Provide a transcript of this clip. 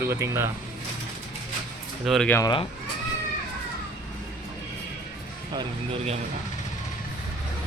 பார்த்தீங்களா? இது ஒரு கேமரா பாருங்க, இந்த ஒரு கேமரா.